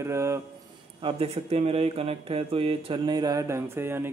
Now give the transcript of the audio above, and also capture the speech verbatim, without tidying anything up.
आप देख सकते हैं मेरा ये कनेक्ट है तो ये चल नहीं रहा है ढंग से, यानी।